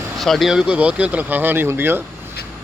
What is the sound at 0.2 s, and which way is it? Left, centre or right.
Speech, centre.